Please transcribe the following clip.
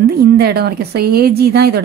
இந்த இடம் வரைக்கும். ஸோ ஏஜி தான் இதோட.